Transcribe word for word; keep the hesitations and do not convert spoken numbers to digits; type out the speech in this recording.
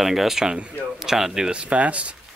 And guys, trying to, trying to do this fast.